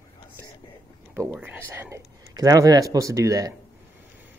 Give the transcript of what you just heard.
But we're going to send it. Because I don't think that's supposed to do that.